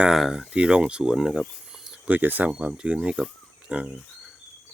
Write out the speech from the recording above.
ที่ร่องสวนนะครับ เพื่อจะสร้างความชื้นให้กับ